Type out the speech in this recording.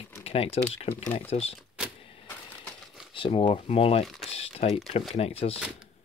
connectors, crimp connectors. Some more Molex type crimp connectors.